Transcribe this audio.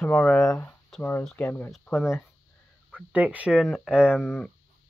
Tomorrow's game against Plymouth. Prediction.